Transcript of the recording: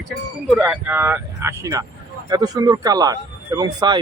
সুন্দর আশিনা, এত সুন্দর কালার এবং সাইজ।